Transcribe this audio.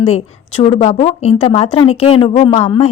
చూడు బాబు, ఇంత మాత్రానికే నువ్వు మా అమ్మ.